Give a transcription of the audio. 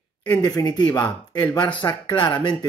En definitiva, el Barça claramente